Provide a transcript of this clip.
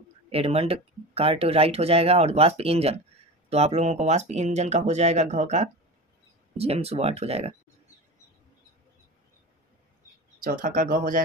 Edmund Cartwright हो जाएगा। और वाष्प इंजन, तो आप लोगों को वाष्प इंजन का हो जाएगा घ का जेम्स वाट हो जाएगा। चौथा का ग हो जाएगा।